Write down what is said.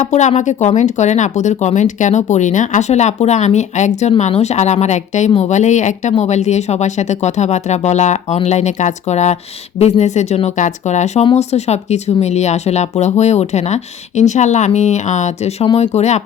আপুরা আমাকে কমেন্ট করেন, আপুদের কমেন্ট কেন পড়ি না? আসলে আপুরা আমি একজন মানুষ আর আমার একটাই মোবাইল, এই একটা মোবাইল দিয়ে সবার সাথে কথাবার্তা বলা, অনলাইনে কাজ করা, বিজনেসের জন্য কাজ করা, সমস্ত সব কিছু মিলিয়ে আসলে আপুরা হয়ে ওঠে না। ইনশাল্লাহ আমি সময় করে।